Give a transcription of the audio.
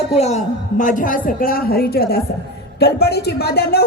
कुळा माझ्या सकळा हरीच्या दासा, कल्पनेची बाधा न.